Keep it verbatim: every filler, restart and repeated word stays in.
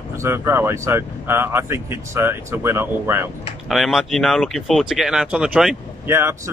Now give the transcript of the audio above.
Preserved railway. So uh, I think it's uh, it's a winner all round. And I imagine you're now looking forward to getting out on the train? Yeah, absolutely.